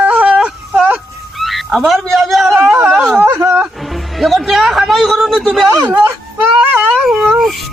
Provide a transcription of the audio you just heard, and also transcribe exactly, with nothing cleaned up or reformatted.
আবার বিয়া বিয়া করো। এখন টাকা কামাই করো নি তুমি?